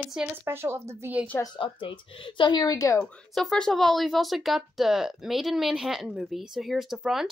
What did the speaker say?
Santa special of the VHS update. So here we go. So first of all, we've also got the Maid in Manhattan movie. So here's the front.